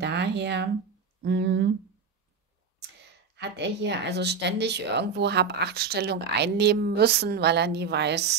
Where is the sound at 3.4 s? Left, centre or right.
Right.